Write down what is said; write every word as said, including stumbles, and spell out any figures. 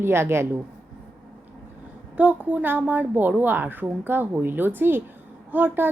গেল। তখন আমার বড় আশঙ্কা হইল যে হঠাৎ।